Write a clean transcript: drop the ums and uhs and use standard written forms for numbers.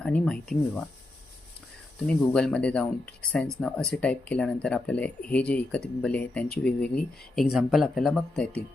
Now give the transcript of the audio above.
आणि माहिती मिळवा. तुम्ही गुगलमध्ये जाऊन ट्रिक सायन्स नाव असे टाईप केल्यानंतर आपल्याला हे जे एकत्रित बले आहेत त्यांची वेगवेगळी एक्झाम्पल आपल्याला बघता येतील.